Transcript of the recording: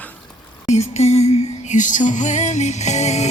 You've been, you still wear me.